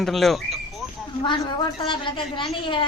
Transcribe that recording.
లేవు.